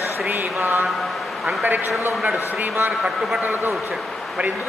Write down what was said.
శ్రీమాన్ అంతరిక్షంలో ఉన్నాడు, శ్రీమాన్ కట్టుబట్టలతో వచ్చాడు. మరి ఎందుకు?